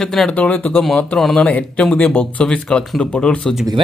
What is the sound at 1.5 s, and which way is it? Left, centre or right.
Speech, left.